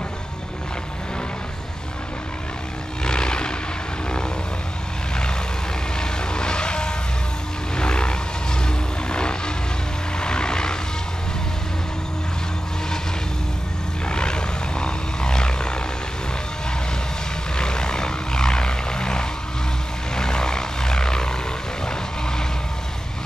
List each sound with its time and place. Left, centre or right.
3.0 s vehicle: left
5.9 s vehicle: left
14.0 s vehicle: left
17.6 s vehicle: left